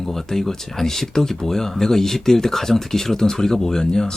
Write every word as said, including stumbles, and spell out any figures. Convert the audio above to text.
것 같다 이거지. 아니, 씹덕이 뭐야? 내가 이십 대일 때 가장 듣기 싫었던 소리가 뭐였냐?